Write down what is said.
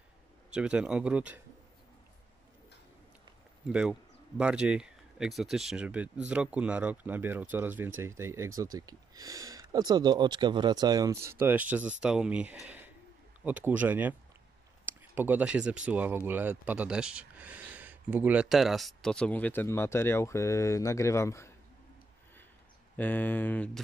Żeby ten ogród był bardziej egzotyczny, żeby z roku na rok nabierał coraz więcej tej egzotyki. A co do oczka wracając, to jeszcze zostało mi odkurzenie. Pogoda się zepsuła w ogóle, pada deszcz. W ogóle teraz, to co mówię, ten materiał nagrywam.